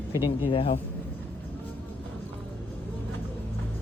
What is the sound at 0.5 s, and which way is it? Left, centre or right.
Speech, centre.